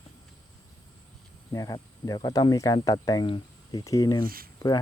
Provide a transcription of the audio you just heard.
เนี่ยครับ เดี๋ยวก็ต้องมีการตัดแต่งอีกทีนึงเพื่อ